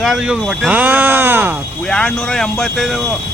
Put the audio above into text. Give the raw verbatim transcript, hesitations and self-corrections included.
Hotel ಹಾ. ಎರಡ್ ನೂರ ಎಂಬತ್ತೈದು.